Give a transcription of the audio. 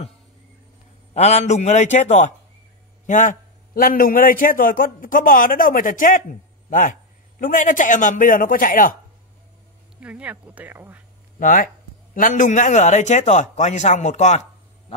À, lăn đùng ở đây chết rồi nha. Lăn đùng ở đây chết rồi, có bò nó đâu mà chả chết. Đây, lúc nãy nó chạy ầm ầm, bây giờ nó có chạy đâu. Nó nhà cụ tẹo à. Đấy, lăn đùng ngã ngửa ở đây chết rồi, coi như xong một con.